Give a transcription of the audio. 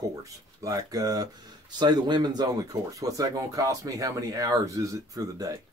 Course. Like, say the women's only course. What's that going to cost me? How many hours is it for the day?